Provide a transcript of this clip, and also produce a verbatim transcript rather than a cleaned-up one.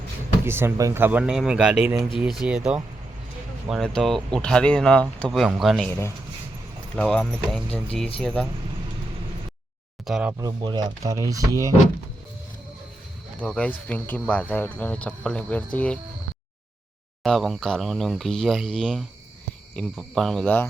કિશનભાઈને ખબર નહીં અમે ગાડી લઈને જઈએ છીએ, તો મને તો ઉઠાડી ના તો પછી ઊંઘા નહીં રહે. એટલે હવે અમે ત્રણ જણ જઈએ છીએ. ત્યાં અત્યારે આપણે બોરે આવતા રહીએ છીએ. તો કઈ પિંકી બાધા એટલે એને ચપ્પલ નહીં પહેરતી. પંકારોને ઊંઘી ગયા છીએ એમ પપ્પાને બધા.